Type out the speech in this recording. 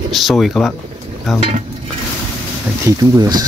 Sôi các bạn, đang thịt cũng vừa.